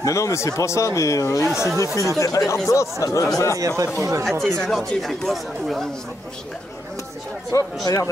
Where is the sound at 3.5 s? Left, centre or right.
Right.